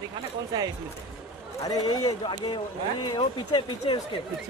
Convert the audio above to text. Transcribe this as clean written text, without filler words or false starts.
दिखाना कौन सा है इसमें से? अरे यही है जो आगे, नहीं, वो पीछे पीछे उसके पीछे।